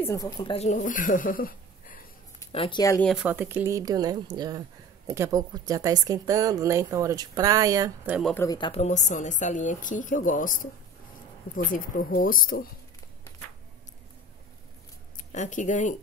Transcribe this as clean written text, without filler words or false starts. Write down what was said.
Não vou comprar de novo, não. Aqui é a linha Fotoequilíbrio, né? Já, daqui a pouco já tá esquentando, né? Então, hora de praia. Então, é bom aproveitar a promoção nessa linha aqui, que eu gosto. Inclusive pro rosto. Aqui ganhei.